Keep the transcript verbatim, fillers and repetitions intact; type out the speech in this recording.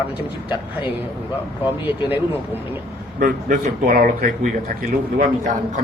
แชมเปี้ยนชิพจัดให้ผมก็พร้อมที่จะเจอในรุ่นของผมอย่างเงี้ย โดยโดยส่วนตัวเราเราเคยคุยกับทาเครุหรือว่ามีการ